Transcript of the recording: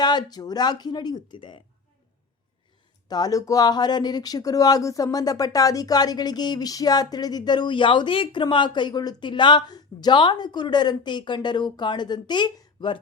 ಜೋರಾಗಿ ನಡೆಯುತ್ತಿದೆ. ತಾಲೂಕು ಆಹಾರ ನಿರೀಕ್ಷಕರು ಹಾಗೂ ಸಂಬಂಧಪಟ್ಟ ಅಧಿಕಾರಿಗಳಿಗೆ ಈ ವಿಷಯ ತಿಳಿದಿದ್ದರೂ ಯಾವುದೇ ಕ್ರಮ ಕೈಗೊಳ್ಳುತ್ತಿಲ್ಲ. ಜಾಣ ಕುರುಡರಂತೆ ಕಂಡರೂ ಕಾಣದಂತೆ.